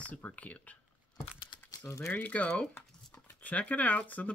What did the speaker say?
Super cute. So there you go. Check it out. It's in the